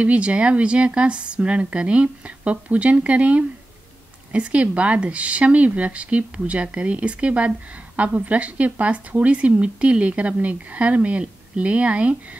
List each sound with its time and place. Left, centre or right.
0.0 s speech: right